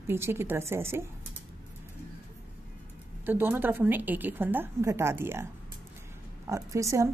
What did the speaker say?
पीछे की तरफ से ऐसे। तो दोनों तरफ हमने एक एक फंदा घटा दिया और फिर से हम